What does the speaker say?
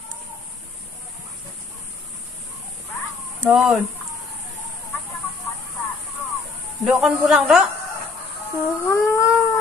Don. Dok, kon pulang, Dok.